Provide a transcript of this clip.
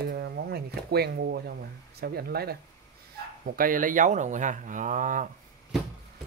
Món này khách quen mua sao mà sao biết anh lấy đây. Một cây lấy dấu nè mọi người ha. Đó.